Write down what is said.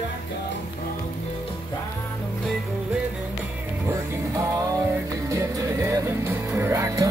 I come from, trying to make a living, working hard to get to heaven. Where I come.